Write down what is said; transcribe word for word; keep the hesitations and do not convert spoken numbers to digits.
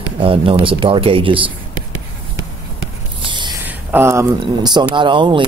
uh, known as the Dark Ages. Um, so not only